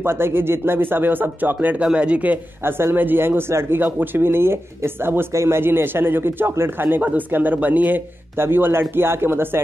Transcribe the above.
पता है कि जितना भी सब है वो सब चॉकलेट का मैजिक है। असल में जियांग उस लड़की का कुछ भी नहीं है, इस सब उसका इमेजिनेशन है जो कि चॉकलेट खाने के बाद उसके अंदर बनी है। तभी वो लड़की आके मतलब।